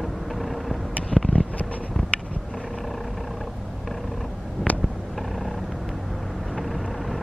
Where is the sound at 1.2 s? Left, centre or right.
Left.